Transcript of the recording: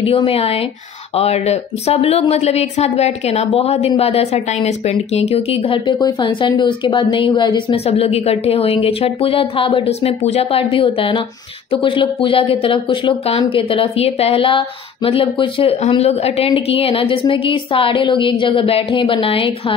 Video में आए और सब लोग मतलब एक साथ बैठ के ना बहुत दिन बाद ऐसा टाइम स्पेंड किए, क्योंकि घर पे कोई फंक्शन भी उसके बाद नहीं हुआ है जिसमें सब लोग इकट्ठे होएंगे। छठ पूजा था बट उसमें पूजा पाठ भी होता है ना, तो कुछ लोग पूजा के तरफ, कुछ लोग काम के तरफ। ये पहला मतलब कुछ हम लोग अटेंड किए ना जिसमें कि सारे लोग एक जगह बैठे, बनाए, खाएं।